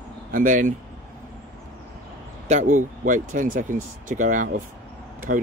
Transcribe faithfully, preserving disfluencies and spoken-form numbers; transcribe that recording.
And then that will wait ten seconds to go out of code.